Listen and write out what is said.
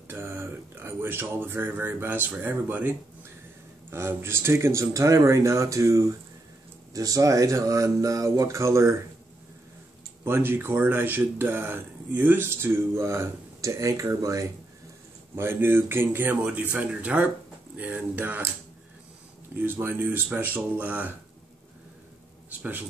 I wish all the very, very best for everybody. I'm just taking some time right now to decide on what color bungee cord I should use to anchor my new King Camo Defender tarp, and use my new special